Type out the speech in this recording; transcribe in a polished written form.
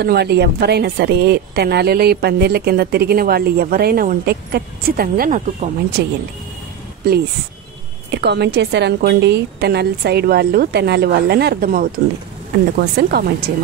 వాళ్ళు ఎవరైనా సరే తెనాలిలో ఈ పందిళ్ళ కింద తిరిగిన వాళ్ళు ఎవరైనా ఉంటే ఖచ్చితంగా నాకు కామెంట్ చేయండి ప్లీజ్. మీరు కామెంట్ చేశారనుకోండి, తెనాలి సైడ్ వాళ్ళు తెనాలి వాళ్ళని అర్థమవుతుంది, అందుకోసం కామెంట్ చేయమని.